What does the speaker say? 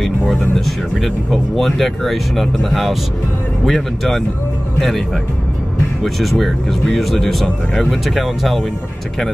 More than this year. We didn't put one decoration up in the house. We haven't done anything, which is weird because we usually do something. I went to Kellen's Halloween.